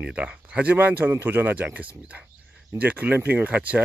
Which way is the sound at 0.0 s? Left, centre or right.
Centre.